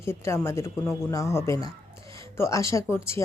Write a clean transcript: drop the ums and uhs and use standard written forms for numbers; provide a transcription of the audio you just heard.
ক্ষেত্রে আমাদের কোনো গুনাহ হবে না। তো আশা করছি।